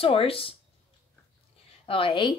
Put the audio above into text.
Source. Okay?